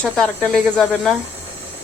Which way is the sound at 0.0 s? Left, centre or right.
Centre.